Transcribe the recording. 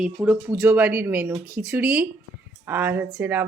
পুরো পুজো বাড়ির মেনু, খিচুড়ি আর হচ্ছে।